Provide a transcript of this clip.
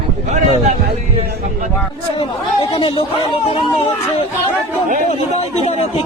এখানে লোকে লোকারণ্য হয়েছে, অত্যন্ত হৃদয় বিদারক।